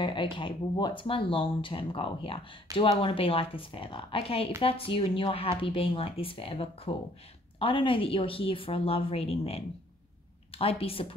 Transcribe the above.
Okay, well, what's my long-term goal here? Do I want to be like this forever? Okay, if that's you and you're happy being like this forever, cool. I don't know that you're here for a love reading then. I'd be surprised.